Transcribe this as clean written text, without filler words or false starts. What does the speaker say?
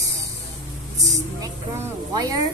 It's Necron wire.